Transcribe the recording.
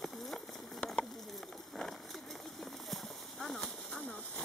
Ně? Či to taky bude? Ano, ano.